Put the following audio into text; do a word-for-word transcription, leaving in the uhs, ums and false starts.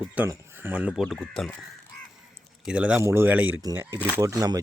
குத்தணும், மண் போட்டு குத்தணும். இதில் தான் முழு வேலை இருக்குங்க. இப்படி போட்டு நம்ம.